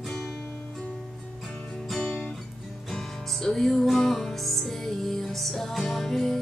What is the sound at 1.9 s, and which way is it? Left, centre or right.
Music, left.